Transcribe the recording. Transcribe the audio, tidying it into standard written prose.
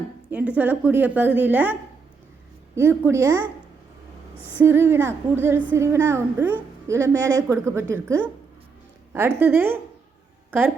என்று சொல்லக்கூடிய பகுதியில் இருக்கக்கூடிய சிறுவினா, கூடுதல் சிறுவினா ஒன்று இதில் மேலே கொடுக்கப்பட்டிருக்கு. அடுத்தது.